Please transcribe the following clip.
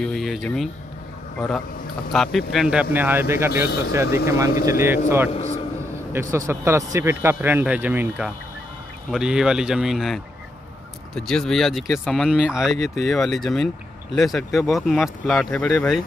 हुई है ज़मीन और काफ़ी फ्रंट है अपने हाईवे का, 150 से अधिक है, मान के चलिए 170-80 फीट का फ्रंट है ज़मीन का। और यही वाली ज़मीन है, तो जिस भैया जी के समझ में आएगी तो ये वाली ज़मीन ले सकते हो। बहुत मस्त प्लाट है बड़े भाई।